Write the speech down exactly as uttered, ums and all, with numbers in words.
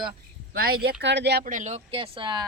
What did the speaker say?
ભાઈ, દેખાડ દે આપણે લોકેશન.